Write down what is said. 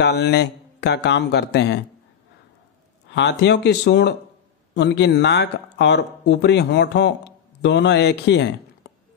निकालने का काम करते हैं। हाथियों की सूंड, उनकी नाक और ऊपरी होंठों दोनों एक ही हैं।